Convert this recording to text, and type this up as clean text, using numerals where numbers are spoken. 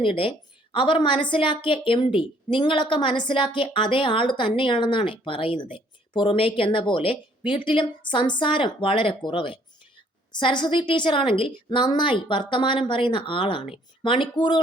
അവർ മനസ്സിലാക്കിയ MD നിങ്ങളൊക്കെ മനസ്സിലാക്കിയ അതേ ആൾ തന്നെയാണെന്നാണ് പറയുന്നത്. പുറമേക്കെന്ന പോലെ വീട്ടിലും സംസാരം വളരെ കുറവ്. സരസ്വതി ടീച്ചറാണെങ്കിൽ നന്നായി വർത്തമാനം പറയുന്ന ആളാണ്. മണിക്കൂറുകൾ.